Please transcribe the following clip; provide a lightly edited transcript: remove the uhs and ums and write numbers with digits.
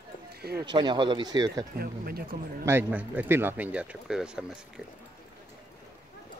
Sanya hazaviszi őket. Ja, megy a kamera. Megy, megy. Egy pillanat, mindjárt csak fölveszem Meszikét.